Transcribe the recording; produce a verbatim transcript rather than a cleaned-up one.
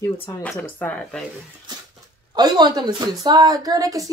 You would turn it to the side, baby. Oh, you want them to see the side? Girl, they can see.